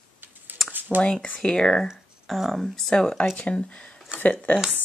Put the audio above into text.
length here so I can fit this.